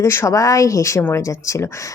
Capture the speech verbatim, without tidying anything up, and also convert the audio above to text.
সবাই হেসে মরে যাচ্ছিলো।